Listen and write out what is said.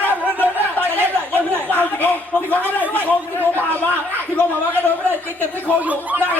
เดินได้ต่อยได้ยังไม่ได้เข้าซี่โครงซี่โครงไม่ได้ซี่โครงซี่โครงผ่ามาซี่โครงผ่ามากระโดดไม่ได้เจ็บซี่โครงอยู่ได้